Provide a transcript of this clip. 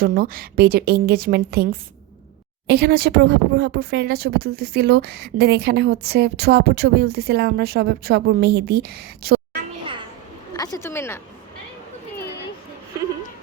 জন্য পেজের engagement things. এখানে হচ্ছে প্রভাপুর ফ্রেন্ডরা ছবি তুলতেছিল। দেন এখানে হচ্ছে ছোয়াপুর ছবি তুলতেছিলাম আমরা সবাই, ছোয়াপুর মেহেদি। আচ্ছা তুমি না।